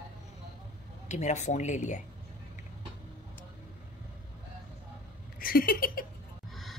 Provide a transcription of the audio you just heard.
कि मेरा फ़ोन ले लिया है।